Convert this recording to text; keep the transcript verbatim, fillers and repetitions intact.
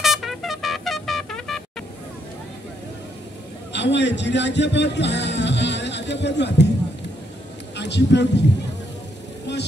Àwọn èjìrì Ajébọ́dù Adébọ́dù àbí Àjíbọ́dù. Wọ́n.